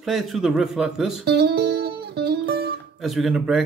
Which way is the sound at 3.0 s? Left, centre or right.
Centre.